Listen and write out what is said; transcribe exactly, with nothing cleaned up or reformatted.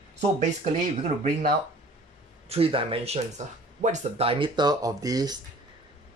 So basically, we're going to bring out three dimensions. Uh. What is the diameter of this?